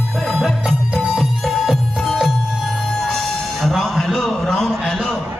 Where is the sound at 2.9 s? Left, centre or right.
Centre.